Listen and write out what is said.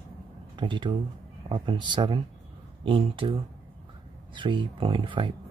22 upon 7 into 3.5.